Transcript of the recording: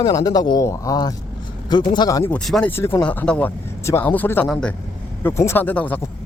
하면 안 된다고. 아, 그 공사가 아니고 집안에 실리콘 한다고. 집안 아무 소리도 안 나는데 그 공사 안 된다고 자꾸.